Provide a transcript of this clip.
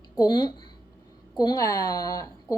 กุ้ง